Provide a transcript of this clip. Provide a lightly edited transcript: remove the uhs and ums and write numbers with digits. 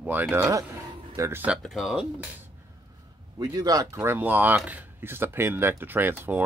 Why not? They're Decepticons. We do got Grimlock. He's just a pain in the neck to transform.